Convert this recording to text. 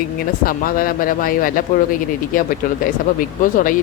ഇങ്ങനെ സമാധാനപരമായി വല്ലപ്പോഴൊക്കെ ഇങ്ങനെ ഇരിക്കാൻ പറ്റുള്ളൂ ഗൈസ്. അപ്പോൾ ബിഗ് ബോസ് തുടങ്ങി.